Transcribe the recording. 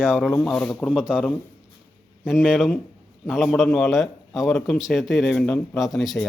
அவர்களும் அவரது குடும்பத்தாரும் மென்மேலும் நலமுடன் வாழ அவருக்கும் சேர்த்து இறைவனிடம் பிரார்த்தனை செய்ய.